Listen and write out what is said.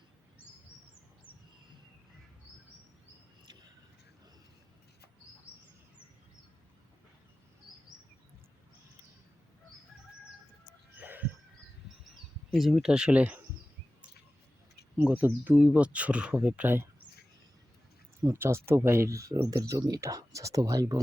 এই জমিটা আসলে গত 2 বছর হবে প্রায়, আমার চাচাতো ভাইয়ের ওদের জমি এটা, চাচাতো ভাই বোন।